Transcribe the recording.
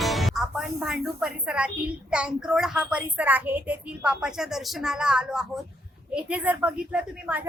आपण भांडूप परिसरातील tank road हा परिसर आहे, तेथील बाप्पाच्या दर्शनाला आलो आहोत. येथे जर बघितलं तुम्ही माझ्या